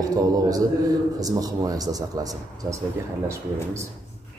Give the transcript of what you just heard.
Taolo o'zi xizmat himoyasida saqlasin. Jasur aka, xayrlashib qo'yamiz.